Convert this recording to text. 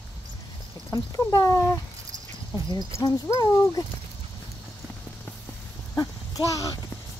Here comes Poomba. And here comes Rogue. Jack.